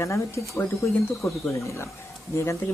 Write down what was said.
এখানে আমি ঠিক ওইটুকুই কিন্তু কপি করে নিলাম। নিয়ে এখান থেকে।